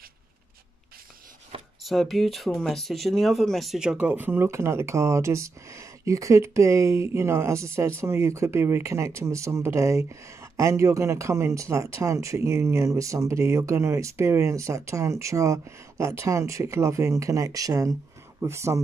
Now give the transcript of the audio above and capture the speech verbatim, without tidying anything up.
So a beautiful message. And the other message I got from looking at the card is you could be, you know, as I said, some of you could be reconnecting with somebody, and you're gonna come into that tantric union with somebody. You're gonna experience that tantra, that tantric loving connection with somebody.